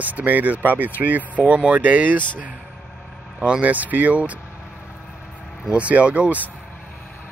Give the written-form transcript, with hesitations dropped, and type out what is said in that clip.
Estimate is probably 3-4 more days on this field. We'll see how it goes.